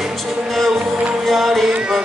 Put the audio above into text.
青春的无忧的。